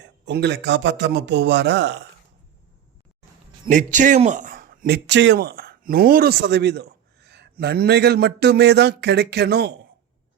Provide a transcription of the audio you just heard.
உங்களை காப்பாற்றாம போவாரா? நிச்சயமா, நிச்சயமா, 100% நன்மைகள் மட்டுமே தான் கிடைக்கணும்.